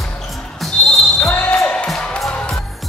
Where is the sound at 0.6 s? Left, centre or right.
Centre.